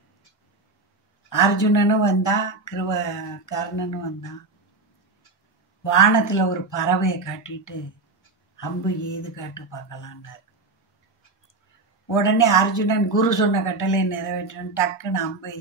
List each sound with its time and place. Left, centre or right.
1.3 s speech: left
5.9 s speech: left
12.1 s speech: left